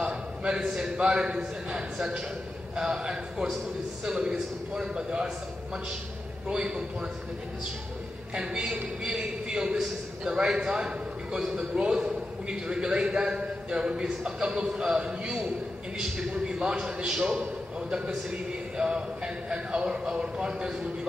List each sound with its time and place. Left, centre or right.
0.0 s a sound: centre
0.9 s a man's voice: centre
6.5 s a man's voice: centre
8.4 s a man's voice: centre